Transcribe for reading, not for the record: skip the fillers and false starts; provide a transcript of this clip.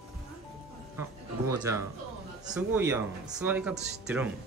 あ、ゴーちゃんすごいやん。座り方知ってるん。